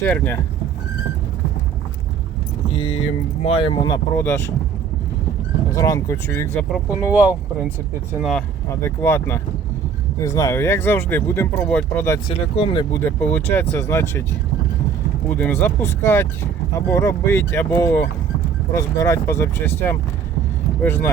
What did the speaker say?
Червня. І маємо на продаж. Зранку чоловік запропонував, в принципі, ціна адекватна. Не знаю, як завжди, будемо пробувати продати ціляком, не буде получатися, значить, будемо запускати, або робити, або розбирати по запчастям. Ви ж знаєте.